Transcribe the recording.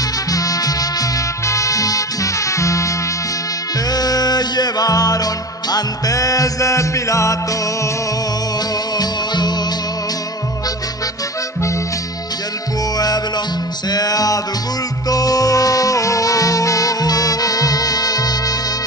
Le llevaron antes de Pilato y el pueblo se adultó.